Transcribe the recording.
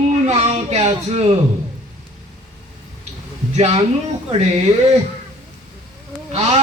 नाव त्याच. जानूकडे.